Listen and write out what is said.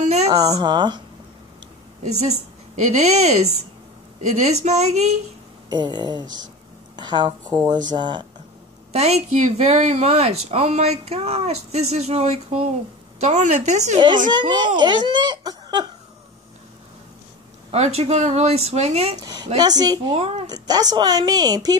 This? Uh-huh. Is this? It is. It is, Maggie? It is. How cool is that? Thank you very much. Oh my gosh, this is really cool. Donna, this is really cool. Isn't it? Aren't you going to really swing it like now, see, before? That's what I mean. People.